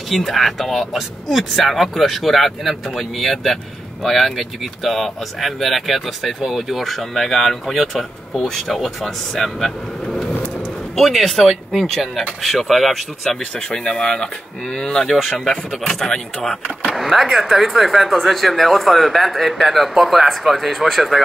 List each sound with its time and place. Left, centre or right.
0.2 s speech: centre
13.4 s speech: left
13.7 s speech: centre
15.0 s speech: centre
16.8 s speech: centre